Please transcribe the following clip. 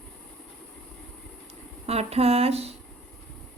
28।